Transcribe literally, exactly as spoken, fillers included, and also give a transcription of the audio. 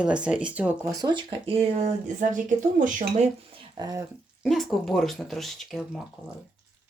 Із цього квасочка, і завдяки тому, що ми м'яско в борошно трошечки обмакували.